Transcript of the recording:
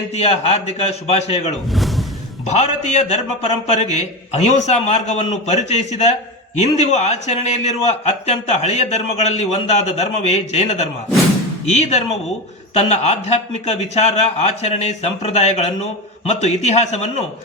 ಜಯಂತಿಯ ಹಾರ್ದಿಕ ಶುಭಾಶಯಗಳು. ಭಾರತೀಯ ಧರ್ಮ ಪರಂಪರೆಗೆ ಅಹಿಂಸಾ ಮಾರ್ಗವನ್ನು ಪರಿಚಯಿಸಿದ, ಇಂದಿಗೂ ಆಚರಣೆಯಲ್ಲಿರುವ ಅತ್ಯಂತ ಹಳೆಯ ಧರ್ಮಗಳಲ್ಲಿ ಒಂದಾದ ಧರ್ಮವೇ ಜೈನ ಧರ್ಮ. ಈ ಧರ್ಮವು ತನ್ನ ಆಧ್ಯಾತ್ಮಿಕ ವಿಚಾರ, ಆಚರಣೆ, ಸಂಪ್ರದಾಯಗಳನ್ನು ಮತ್ತು ಇತಿಹಾಸವನ್ನು.